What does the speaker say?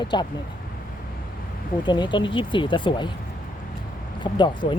จัดเนี่ย ปูตัวนี้ต้นนี้24แต่สวย ครับดอกสวย